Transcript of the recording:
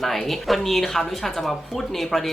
ไหน วันนี้นะครับนุชาจะมาพูดในประเด็น